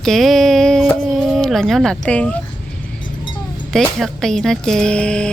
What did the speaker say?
Chế là nhớ là tê tê cho kỳ nó chế.